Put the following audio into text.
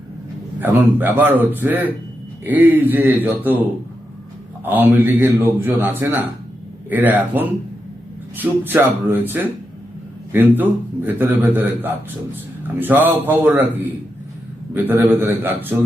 এখন ব্যাপার হচ্ছে এই যে যত আওয়ামী লীগের লোকজন আছে না, এরা এখন চুপচাপ রয়েছে, কিন্তু ভেতরে ভেতরে কাজ চলছে। আমি সব খবর রাখি, ভেতরে ভেতরে কাজ চলছে।